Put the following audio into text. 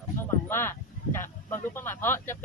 ก็หวังว่าจะบรรลุเป้าหมายเพราะจะ